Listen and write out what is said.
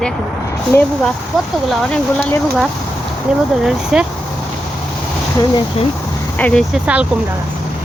দেখেন লেবু গাছ কতগুলা, অনেকগুলা লেবু গাছ, লেবু ধরে রয়েছে। দেখেন এটা হচ্ছে চাল কুমড়া গাছ।